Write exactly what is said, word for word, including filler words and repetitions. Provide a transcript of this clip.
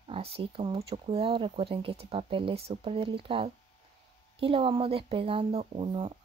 Así con mucho cuidado, recuerden que este papel es súper delicado. Y lo vamos despegando uno.